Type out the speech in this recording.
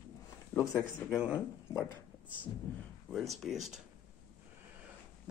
Looks hexagonal, but it's well spaced.